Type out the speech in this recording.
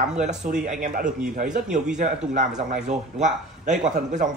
80 Luxury, anh em đã được nhìn thấy rất nhiều video em Tùng làm về dòng này rồi đúng không ạ? Đây quả thật một cái dòng.